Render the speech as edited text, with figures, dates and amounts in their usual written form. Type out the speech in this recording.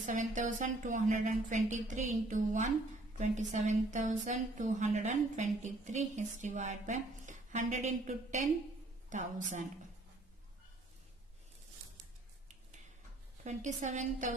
7223 into 1, 27,223 is divided by 100 into 10,000. 27,000.